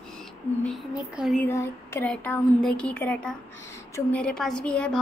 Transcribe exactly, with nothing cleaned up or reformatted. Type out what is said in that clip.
मैंने खरीदा है क्रेटा, हुंडई की क्रेटा, जो मेरे पास भी है।